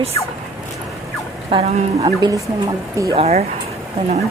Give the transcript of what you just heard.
Parang ang bilis mong mag-PR. Ganun.